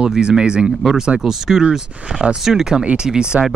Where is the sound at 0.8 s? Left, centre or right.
Centre.